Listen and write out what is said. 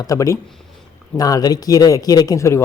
மற்றபடி நான் ஆல்ரெடி கீரைக்குன்னு சொல்லி.